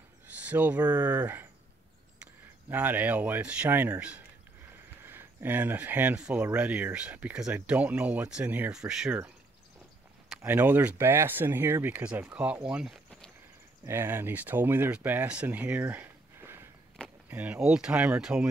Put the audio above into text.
Silver, not alewives, shiners, and a handful of red ears, because I don't know what's in here for sure. I know there's bass in here because I've caught one, and he's told me there's bass in here, and an old timer told me